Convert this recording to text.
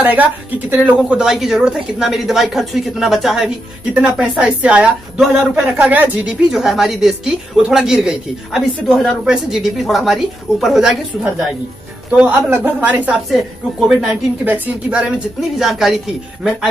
रहेगा कि कितने लोगों को दवाई की जरूरत है, कितना मेरी दवाई खर्च हुई, कितना बचा है अभी, कितना पैसा इससे आया। 2000 रुपए रखा गया। जीडीपी जो है हमारी देश की वो थोड़ा गिर गई थी, अब इससे 2000 रुपए से जीडीपी थोड़ा हमारी ऊपर हो जाएगी, सुधर जाएगी। तो अब लगभग हमारे हिसाब से कोविड-19 की वैक्सीन के बारे में जितनी भी जानकारी थी मैं।